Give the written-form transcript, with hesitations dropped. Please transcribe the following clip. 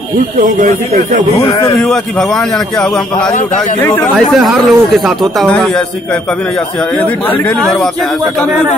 भूल से भी हुआ कि भगवान जाने क्या हुआ, हम तो नारियल उठा के। ऐसे हर लोगों के साथ होता होगा? नहीं, ऐसी कभी नहीं, ऐसी ये भी डेली भरवाते हैं, ऐसा कभी नहीं।